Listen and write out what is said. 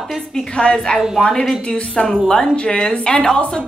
This because I wanted to do some lunges and also